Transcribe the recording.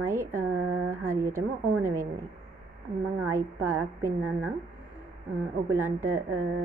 හරියටම ඕන වෙන්නේ. මං ආයිත් පාරක් පෙන්නන්නම් ඔයගොල්ලන්ට.